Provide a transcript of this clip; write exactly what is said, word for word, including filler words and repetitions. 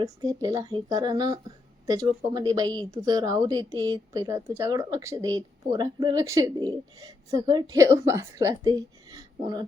घेतलेला आहे, कारण त्याच्या पप्पा म्हणले, बाई तुझं राहू दे ते, पहिला तुझ्याकडं लक्ष दे, पोराकडं लक्ष दे, सगळं ठेव बाजूला ते, म्हणून.